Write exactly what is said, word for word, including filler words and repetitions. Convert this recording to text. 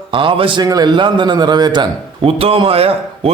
ആവശ്യങ്ങളെല്ലാം തന്നെ നിറവേറ്റാൻ ഉത്തമമായ.